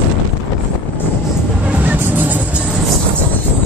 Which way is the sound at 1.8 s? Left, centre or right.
Right.